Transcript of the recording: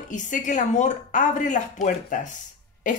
Y sé que el amor abre las puertas.